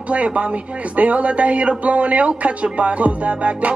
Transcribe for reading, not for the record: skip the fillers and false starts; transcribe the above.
Play about me, 'cause they'll let that heater blow and they'll cut your body. Close that back door.